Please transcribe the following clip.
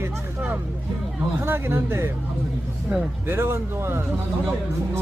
참 편하긴 한데 내려간 동안.